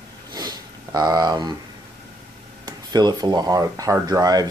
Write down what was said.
Fill it full of hard drives.